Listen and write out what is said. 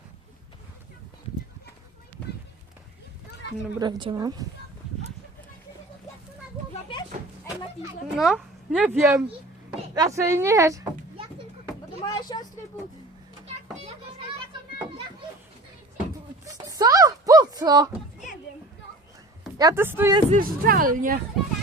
Dobra, idziemy. Złapiesz? Ej, Mati, złapiesz? No, nie wiem. Raczej nie. Bo to moja siostry but. Co? Po co? Nie wiem. Ja testuję zjeżdżalnię.